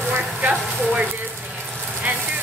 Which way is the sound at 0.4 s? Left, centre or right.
Right.